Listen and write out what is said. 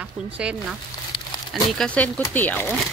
วุ้นเส้นเนาะ อันนี้ก็เส้นก๋วยเตี๋ยว